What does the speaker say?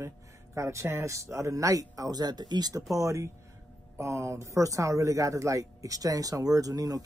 Got a chance the other night. I was at the Easter party. The first time I really got to like exchange some words with Nino.